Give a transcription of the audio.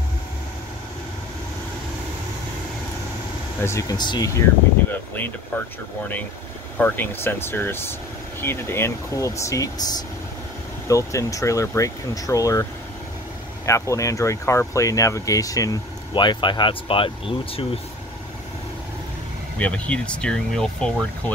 As you can see here, we do have lane departure warning, parking sensors, heated and cooled seats, built-in trailer brake controller, Apple and Android CarPlay, navigation, Wi-Fi hotspot, Bluetooth. We have a heated steering wheel, forward collision.